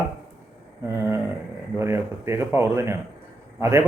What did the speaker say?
എന്താ പറയുക, പ്രത്യേക പവർ തന്നെയാണ്. അതേപോലെ.